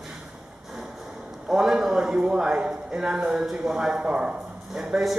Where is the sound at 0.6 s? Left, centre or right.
Centre.